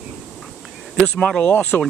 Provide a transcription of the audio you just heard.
This model also